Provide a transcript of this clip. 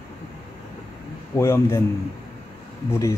오염된 물이.